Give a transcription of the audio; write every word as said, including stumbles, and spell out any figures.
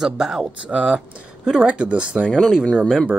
About. Uh, who directed this thing? I don't even remember.